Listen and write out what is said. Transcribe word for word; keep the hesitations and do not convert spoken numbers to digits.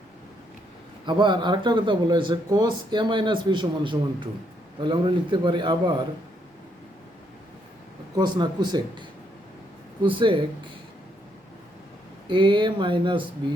আবার আরেকটা কথা বলা হয়েছে, কস এ মাইনাস বি সমান সমান টু। তাহলে আমরা লিখতে পারি আবার কস না, cosec cosec A minus B.